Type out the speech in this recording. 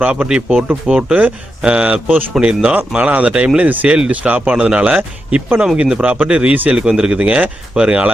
Property போட்டு போட்டு post பண்ணியிருந்தோம். ஆனால் அந்த டைமில் இந்த சேல் ஸ்டாப் ஆனதுனால இப்போ நமக்கு இந்த ப்ராப்பர்ட்டி ரீசேலுக்கு வந்திருக்குதுங்க. பாருங்க,